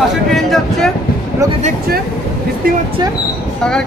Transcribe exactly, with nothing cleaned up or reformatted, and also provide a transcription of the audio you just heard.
পাশে ট্রেন যাচ্ছে, লোকে দেখছে, হিস্তি মারছে। টাকার।